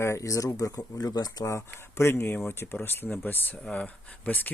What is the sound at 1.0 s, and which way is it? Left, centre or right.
Speech, left.